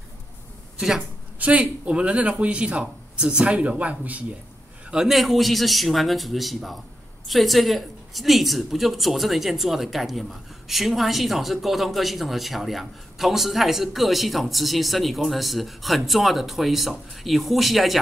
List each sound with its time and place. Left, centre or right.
0.7 s speech: centre
1.4 s speech: right
4.9 s a woman's voice: centre